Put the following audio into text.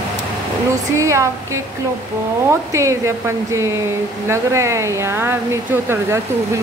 Lucy आपके क्लो बहुत तेज है, पंजे लग रहे हैं यार, नीचे उतर जा तू।